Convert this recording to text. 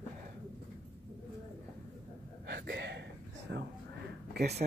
Okay, so guess.